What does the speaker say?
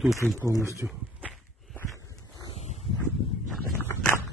Тут він повністю.